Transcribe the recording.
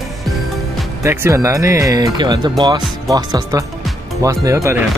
Taxi भन्दा पनि के भन्छ, बस जस्तो बस नै हो, तर यहाँ।